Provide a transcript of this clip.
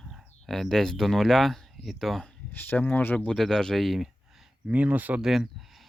Десь до нуля, і то ще може буде навіть і -1.